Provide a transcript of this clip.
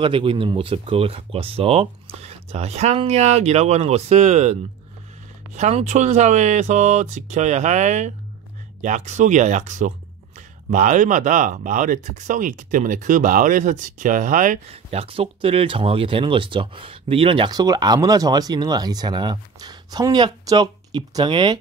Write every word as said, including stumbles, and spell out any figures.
되고 있는 모습, 그걸 갖고 왔어. 자, 향약이라고 하는 것은 향촌사회에서 지켜야 할 약속이야, 약속. 마을마다 마을의 특성이 있기 때문에 그 마을에서 지켜야 할 약속들을 정하게 되는 것이죠. 근데 이런 약속을 아무나 정할 수 있는 건 아니잖아. 성리학적 입장에.